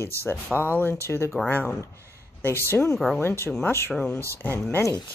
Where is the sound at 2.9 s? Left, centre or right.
Centre.